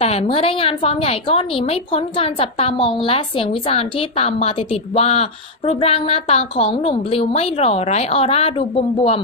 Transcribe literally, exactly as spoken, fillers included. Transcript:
แต่เมื่อได้งานฟอร์มใหญ่ก็หนีไม่พ้นการจับตามองและเสียงวิจารณ์ที่ตามมาติดๆว่า รูปร่างหน้าตาของหนุ่มบลิวไม่หล่อไร้ออร่าดูบวมๆ